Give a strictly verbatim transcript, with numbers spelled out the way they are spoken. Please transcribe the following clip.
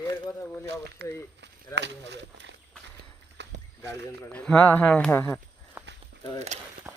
এর কথা বলি অবশ্যই রাজি হবে গার্জিয়ান। হ্যাঁ হ্যাঁ হ্যাঁ হ্যাঁ। তবে।